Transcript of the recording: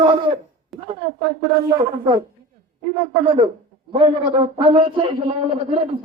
হবে। মৌলবাদের উত্থান হয়েছে, এই যে মৌলবাদীরা।